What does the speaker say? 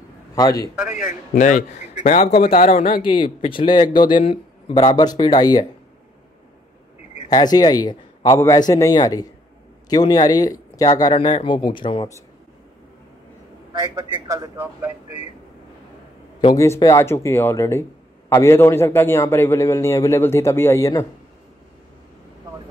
हाँ जी। नहीं, मैं आपको बता रहा हूँ ना कि पिछले एक दो दिन बराबर स्पीड आई है, ऐसी आई है, अब वैसे नहीं आ रही। क्यों नहीं आ रही, क्या कारण है, वो पूछ रहा हूँ आपसे। मैं एक बार चेक कर लेता हूँ, आप लाइन पे। क्योंकि इस पर आ चुकी है ऑलरेडी। अब ये तो हो नहीं सकता कि यहाँ पर अवेलेबल नहीं है, अवेलेबल थी तभी आई है ना।